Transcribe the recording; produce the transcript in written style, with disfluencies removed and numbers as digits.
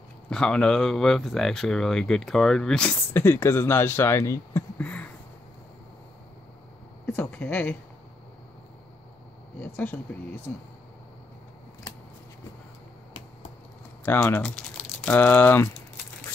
I don't know. Whiff is actually a really good card, just because it's not shiny. It's okay. Yeah, it's actually pretty decent. I don't know.